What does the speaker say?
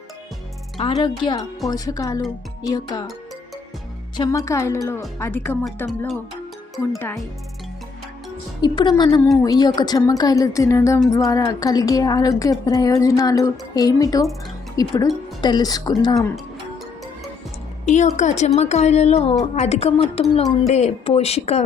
ఆరోగ్య పోషకాలు ఈ యొక్క చెమ్మకాయలలో అధిక మొత్తంలో ఉంటాయి. ఇప్పుడు మనము ఈ యొక్క చెమ్మకాయలు తినడం ద్వారా కలిగే ఆరోగ్య ప్రయోజనాలు ఏమిటో ఇప్పుడు తెలుసుకుందాం. ఈ యొక్క చెమ్మకాయలలో అధిక మొత్తంలో ఉండే పోషక.